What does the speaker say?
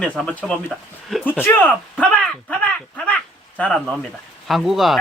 한번 쳐봅니다. 후추 파박 파박 파박 잘 안 나옵니다. 항구가.